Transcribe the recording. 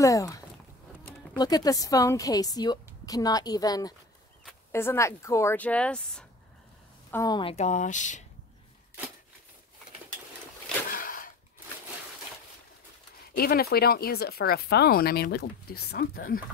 Hello. Look at this phone case. You cannot even, isn't that gorgeous? Oh my gosh. Even if we don't use it for a phone, I mean, we'll do something.